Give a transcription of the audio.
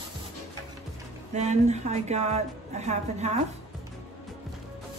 Then I got a half and half.